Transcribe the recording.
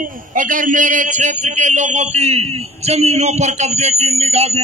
अगर मेरे क्षेत्र के लोगों की जमीनों पर कब्जे की निगाह भी।